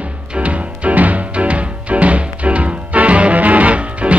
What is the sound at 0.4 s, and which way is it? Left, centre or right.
Music, right.